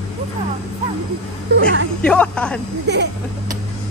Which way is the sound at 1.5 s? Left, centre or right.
Right.